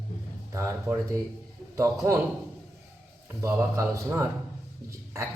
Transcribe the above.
তারপরেতে তখন বাবা কালো সোনার এক।